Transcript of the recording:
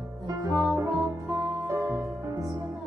The coral pears.